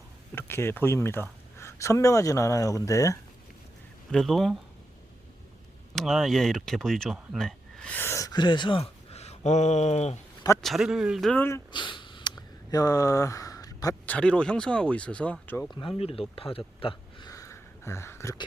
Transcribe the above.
이렇게 보입니다. 선명하진 않아요. 근데 그래도 아, 예, 이렇게 보이죠. 네. 그래서 밭 자리를 밭 자리로 형성하고 있어서 조금 확률이 높아졌다. 그렇게.